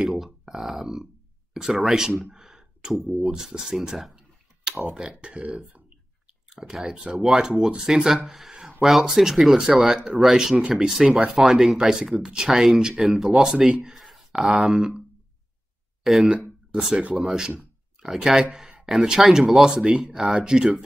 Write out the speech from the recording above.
Acceleration towards the center of that curve. Okay, so why towards the center? Well, centripetal acceleration can be seen by finding basically the change in velocity in the circular motion. Okay, and the change in velocity due to